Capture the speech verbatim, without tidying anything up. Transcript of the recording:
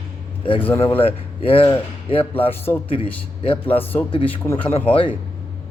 একজনে বলে এ এ প্লাস চৌত্রিশ, এ প্লাস চৌত্রিশ কোনোখানে হয়?